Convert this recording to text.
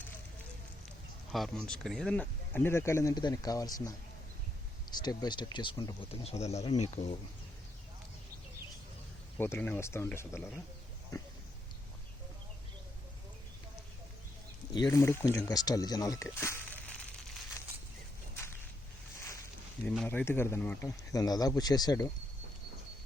Hormones కానీ ఏదన్నా అన్ని రకాలు ఏంటంటే దానికి కావాల్సిన step by step చేసుకుంటూ పోతున్న సోదరులారా, మీకు పూతలనే వస్తూ ఉంటాయి సోదరులారా. ఏడు మటుకు కొంచెం కష్టాలు జనాలకి. ఇది మన రైతు గారిది అనమాట. ఇది దాదాపు చేశాడు.